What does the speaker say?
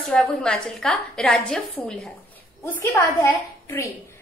जो है वो हिमाचल का राज्य फूल है। उसके बाद है ट्री।